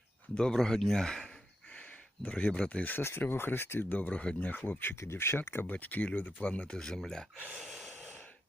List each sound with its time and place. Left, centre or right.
0.3 s speech: centre
1.7 s speech: left
3.0 s speech: left
4.9 s speech: left
5.7 s speech: left; by 7.0 s centre
7.6 s gasp: centre
7.9 s breathing: centre